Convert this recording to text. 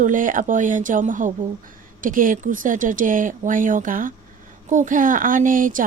လဲအပေါ်ယံကြောမဟုတ်ဘူး။တကယ်ကူးစက်တတ်တဲ့ဝမ်းရောဂါကိုခံအားနည်းကြ။